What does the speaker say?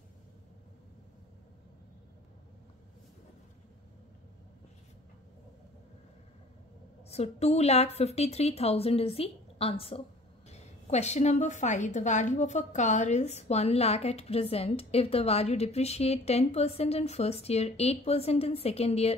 So 2,53,000 is the answer. Question number 5. The value of a car is 1 lakh at present. If the value depreciate 10% in first year, 8% in second year